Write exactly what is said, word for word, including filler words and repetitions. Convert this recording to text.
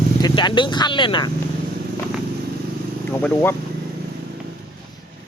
ทิดแตนดึงคันเล่นน่ะ ลงไปดูครับ